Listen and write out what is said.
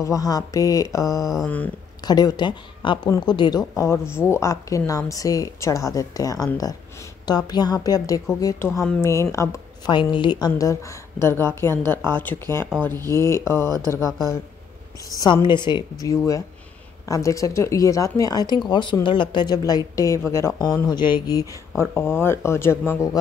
वहाँ पे खड़े होते हैं, आप उनको दे दो और वो आपके नाम से चढ़ा देते हैं अंदर। तो आप यहाँ पे अब देखोगे तो हम मेन अब फाइनली अंदर दरगाह के अंदर आ चुके हैं और ये दरगाह का सामने से व्यू है, आप देख सकते हो। ये रात में I think और सुंदर लगता है जब लाइटें वगैरह ऑन हो जाएगी और जगमग होगा।